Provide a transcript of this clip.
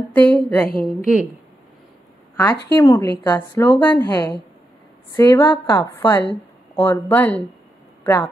बनते रहेंगे। आज की मुरली का स्लोगन है, सेवा का फल और बल प्राप्त।